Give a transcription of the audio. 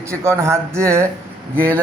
চিকন হাত দিয়ে গেলে।